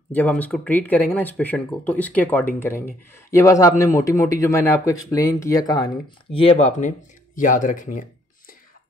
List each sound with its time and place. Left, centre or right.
0.1 s speech: centre; by 8.5 s left